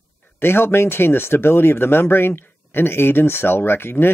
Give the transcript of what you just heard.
They help maintain the stability of the membrane and aid in cell recognition.